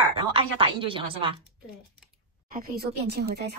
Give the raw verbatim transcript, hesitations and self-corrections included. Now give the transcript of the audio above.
然后按一下打印就行了，是吧？对，还可以做便签和摘抄。